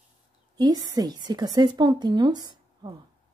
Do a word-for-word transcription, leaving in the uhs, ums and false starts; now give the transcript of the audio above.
E seis. Fica seis pontinhos, ó.